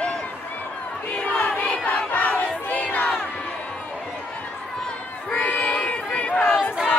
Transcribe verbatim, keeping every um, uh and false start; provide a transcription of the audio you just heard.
Viva, viva Palestina! Free, free Palestine!